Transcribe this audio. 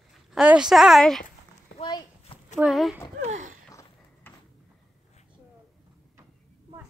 Other side. Wait. What? My